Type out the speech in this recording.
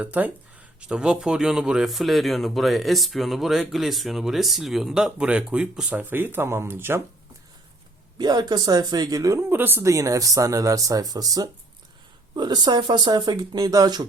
Detay. İşte Vaporeon'u buraya, Flareon'u buraya, Espeon'u buraya, Glaceon'u buraya, Sylveon'u da buraya koyup bu sayfayı tamamlayacağım. Bir arka sayfaya geliyorum. Burası da yine efsaneler sayfası. Böyle sayfa sayfa gitmeyi daha çok